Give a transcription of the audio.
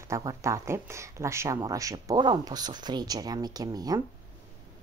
Guardate, lasciamo la cipolla un po' soffriggere, amiche mie.